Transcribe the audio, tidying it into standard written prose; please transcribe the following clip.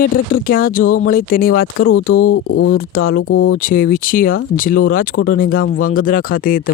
Tractor ક્યાં જોવા મળે તેની વાત કરું તો તાલુકો છે વિછિયા, જિલ્લો રાજકોટ અને ગામ વાંગધ્રા ખાતે.